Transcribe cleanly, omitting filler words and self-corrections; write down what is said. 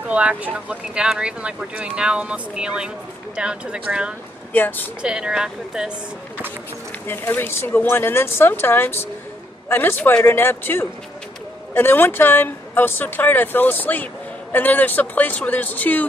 Action of looking down, or even like we're doing now, almost kneeling down to the ground. Yes. To interact with this. And every single one. And then sometimes I misfired an ab too. And then one time I was so tired I fell asleep. And then there's a place where there's two